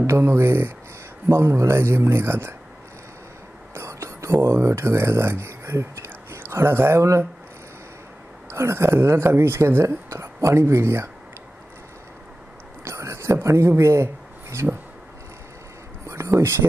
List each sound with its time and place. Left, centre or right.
0.0 s speech: right
3.7 s whispering: right
6.5 s speech: right
7.0 s speech: right
8.5 s speech: right
12.8 s a sound: right
16.1 s a sound: right